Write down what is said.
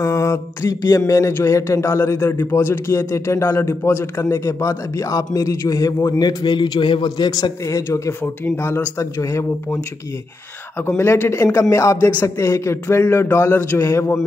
3 PM मैंने जो है $10 इधर डिपॉजिट किए थे। $10 डिपॉजिट करने के बाद अभी आप मेरी जो है वो नेट वैल्यू जो है वो देख सकते हैं, जो कि $14 तक जो है वो पहुंच चुकी है। अकोमुलेटेड इनकम में आप देख सकते हैं कि $12 जो है वो।